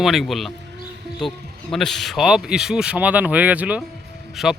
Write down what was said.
আনুমানিক বললাম। তো মানে সব ইস্যু সমাধান হয়ে গেছিলো, সব।